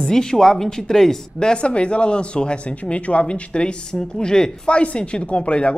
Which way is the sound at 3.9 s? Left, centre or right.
Centre.